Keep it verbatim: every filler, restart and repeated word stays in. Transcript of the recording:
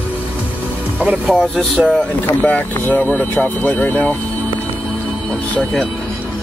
I'm gonna pause this uh, and come back because uh, we're at a traffic light right now. One second.